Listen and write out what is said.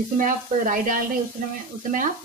जिसमें आप राई डाल रहे हैं उस समय आप।